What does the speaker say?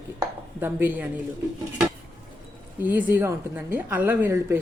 దమ్ బిర్యానీలు ఈజీగా ఉంటుందండి. అల్లం వెల్లుల్లి పేస్ట్.